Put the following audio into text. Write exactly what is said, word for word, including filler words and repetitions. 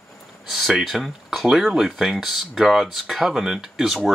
Satan clearly thinks God's covenant is worth